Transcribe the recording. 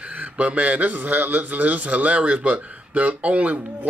But man, this is hilarious. But there's only